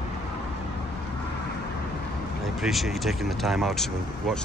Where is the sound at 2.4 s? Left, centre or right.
Centre.